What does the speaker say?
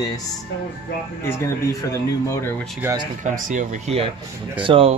This is going to be for the new motor, which you guys can come see over here. Okay. So